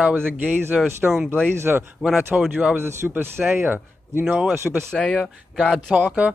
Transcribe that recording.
I was a gazer, a stone blazer, when I told you I was a super saiyan. You know, a super saiyan, God talker.